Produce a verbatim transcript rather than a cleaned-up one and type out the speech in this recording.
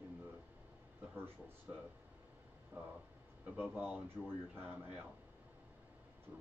In the, the Herschel stuff. Uh, above all, enjoy your time out. It's a